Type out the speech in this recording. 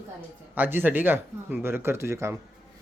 आजीसाठी का? बरं, कर तुझे काम.